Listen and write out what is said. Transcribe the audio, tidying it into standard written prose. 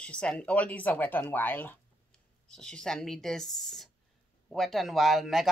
She sent, all these are Wet n Wild. So she sent me this Wet n Wild Mega.